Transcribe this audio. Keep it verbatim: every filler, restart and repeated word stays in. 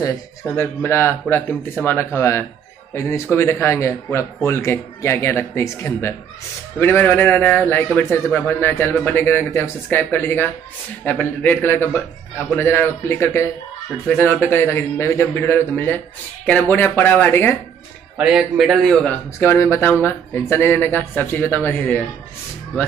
इसके अंदर मेरा पूरा कीमती सामान रखा हुआ है। एक दिन इसको भी दिखाएंगे पूरा खोल के क्या क्या रखते हैं इसके अंदर। तो वीडियो में बने रहना है, like comment share से पूरा भरना है। चैनल में बने रहना है सब्सक्राइब कर लीजिएगा। यहाँ पर रेड कलर का आपको नजर आएगा, क्लिक करके नोटिफिकेशन ऑन पे करिए ताकि मैं भी जब वीडियो डालूँ तो मिल जाए। कैरम बोर्ड यहाँ पड़ा हुआ है, ठीक है, और एक मेडल भी होगा, उसके बारे में बताऊंगा, टेंशन नहीं लेने का, सब चीज़ बताऊंगा धीरे धीरे। बस।